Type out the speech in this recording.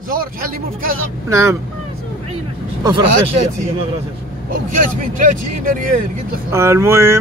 زهور شحال الليمون في كازا؟ نعم. ما فرحتش ما فرحتش. وكاتبين 30 ريال قلت لك. المهم.